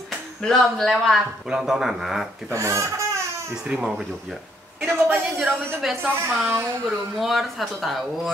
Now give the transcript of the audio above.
Belum, lewat. Ulang tahun anak, kita mau, istri mau ke Jogja. Ini pokoknya Jerome itu besok mau berumur 1 tahun.